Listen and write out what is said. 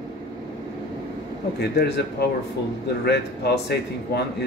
Okay, there is a powerful, the red pulsating one